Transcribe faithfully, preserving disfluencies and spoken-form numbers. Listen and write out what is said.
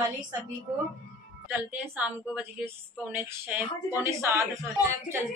वाली सभी को। चलते हैं शाम को बज गए पौने छः, पौने सात, चलते।